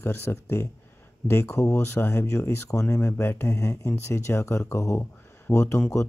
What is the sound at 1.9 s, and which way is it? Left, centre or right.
Speech, left.